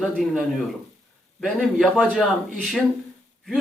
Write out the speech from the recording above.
Dinleniyorum. Benim yapacağım işin